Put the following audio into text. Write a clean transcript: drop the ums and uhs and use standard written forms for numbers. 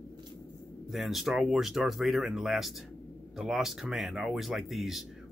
Then Star Wars Darth Vader and the Lost Command. I always like these.